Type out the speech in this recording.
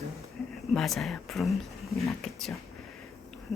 맞아요. From이 낫겠죠.